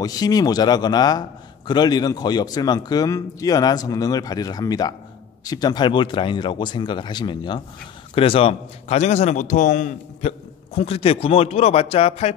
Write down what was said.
힘이 모자라거나 그럴 일은 거의 없을 만큼 뛰어난 성능을 발휘를 합니다. 10.8V 라인이라고 생각을 하시면요. 그래서 가정에서는 보통 콘크리트에 구멍을 뚫어봤자 8